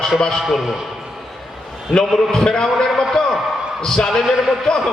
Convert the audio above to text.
বসবাস করব। নমরুদ ফেরাউনের মতো, জালেমের মতো।